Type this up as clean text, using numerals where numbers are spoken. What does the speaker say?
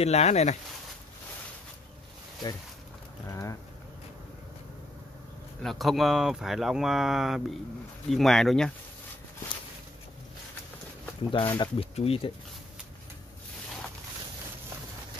Trên lá này này. Đây. Đó. Là không phải là ong bị đi ngoài đâu nhá. Chúng ta đặc biệt chú ý thế.